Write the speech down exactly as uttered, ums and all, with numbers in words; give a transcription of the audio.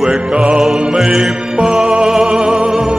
É calma e paz.